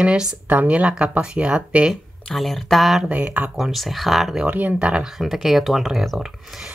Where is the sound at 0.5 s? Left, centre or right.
Right.